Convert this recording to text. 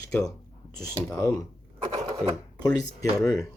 시켜 주신 다음 polysphere를.